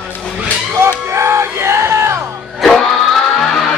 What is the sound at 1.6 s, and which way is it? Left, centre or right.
Music, right.